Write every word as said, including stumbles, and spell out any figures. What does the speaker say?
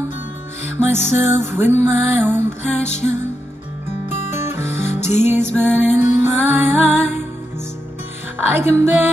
Myself with my own passion. Tears burn in my eyes. I can bear.